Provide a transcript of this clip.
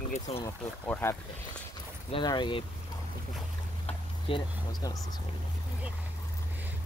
Can get some of my food or have it. You guys already ate. Get it? I was gonna see something.